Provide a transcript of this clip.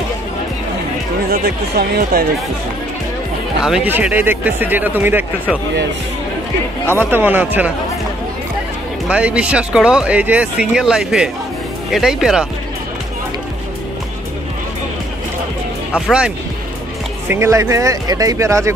তুমি যা দেখতেছো আমিও তাই দেখতেছি। আমি কি সেটাই দেখতেছি যেটা তুমি দেখতেছো? আমার তো মনে হচ্ছে না ভাই, বিশ্বাস করো, এই যে সিঙ্গেল লাইফে এটাই পেরা। আফরাইম, সিঙ্গেল লাইফে এটাই পেরা যে।